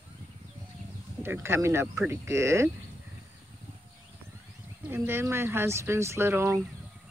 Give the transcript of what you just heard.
They're coming up pretty good. And then my husband's little